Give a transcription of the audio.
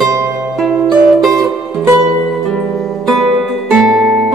(no speech)